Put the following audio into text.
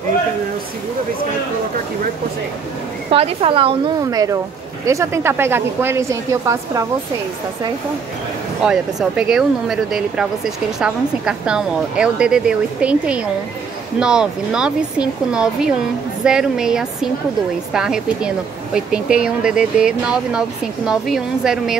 Eita, é a segunda vez que a gente coloca aqui, mas pode falar o número? Deixa eu tentar pegar aqui com ele, gente, e eu passo pra vocês, tá certo? Olha, pessoal, eu peguei o número dele pra vocês, que eles estavam sem cartão, ó. É o DDD 81 99591 0652, tá? Repetindo, 81 DDD 99591 0652.